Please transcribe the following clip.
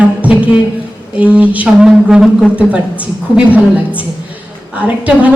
হাত থেকে এই সম্মান গ্রহণ করতে পারছি, খুবই ভালো লাগছে। আরেকটা ভালো।